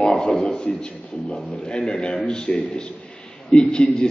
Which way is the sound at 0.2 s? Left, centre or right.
Centre.